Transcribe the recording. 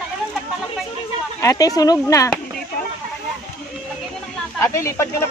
Ate, sunog na. Ate, lipad nyo na.